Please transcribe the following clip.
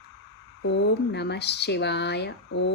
ఓం నమః శివాయ.